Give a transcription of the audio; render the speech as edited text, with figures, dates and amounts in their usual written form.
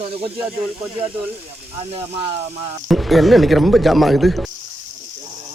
கொச்சியாத்தூள், கொச்சியாத்தூள் அந்த என்ன இன்னைக்கு ரொம்ப ஜாம் ஆகுது.